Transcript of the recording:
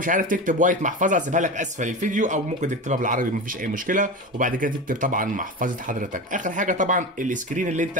مش عارف تكتب wallet محفظة هسيبها لك أسفل الفيديو، أو ممكن تكتبها بالعربي مفيش اي مشكلة. وبعد كده تكتب طبعا محفظة حضرتك. آخر حاجة طبعا ال screen اللي انت.